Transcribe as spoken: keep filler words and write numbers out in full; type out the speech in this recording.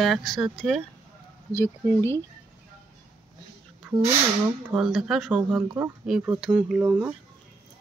একসাথে যে কুঁড়ি, ফুল এবং ফল দেখার সৌভাগ্য এই প্রথম হলো আমার।